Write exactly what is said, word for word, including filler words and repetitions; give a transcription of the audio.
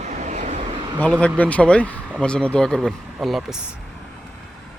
ভালো থাকবেন সবাই, আমার জন্য দোয়া করবেন। আল্লাহ হাফেজ।